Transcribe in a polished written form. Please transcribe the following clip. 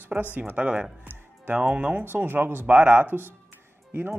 Pra cima, tá, galera? Então não são jogos baratos e não